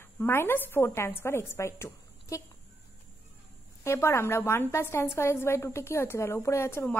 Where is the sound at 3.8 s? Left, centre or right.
Left.